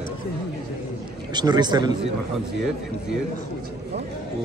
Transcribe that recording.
شنو الرسالة؟ المرحوم زياد، أحمد زياد.